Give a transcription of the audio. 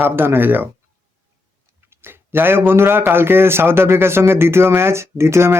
সাবধান হয়ে যাও। যাই হোক বন্ধুরা, কালকে সাউথ আফ্রিকার সঙ্গে দ্বিতীয় ম্যাচ।